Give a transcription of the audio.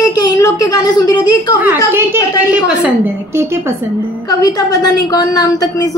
के इन लोग के गाने सुनती रहती है। कविता के पसंद है, के पसंद है। कविता पता नहीं कौन, नाम तक नहीं।